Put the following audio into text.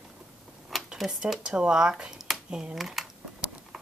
Twist it to lock in.